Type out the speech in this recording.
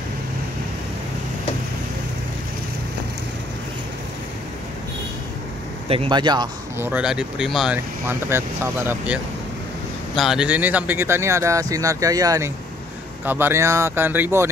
Tank baja Morodadi Prima nih, mantap ya sahabat Raffi ya. Nah, di sini samping kita nih ada Sinar Jaya nih. Kabarnya akan reborn.